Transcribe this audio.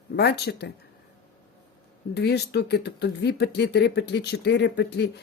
Бачите? Дві штуки, тобто дві петлі, три петлі, чотири петлі.